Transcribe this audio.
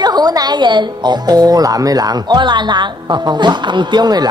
是湖南人。哦，湖南的人。湖南人。我红中的人。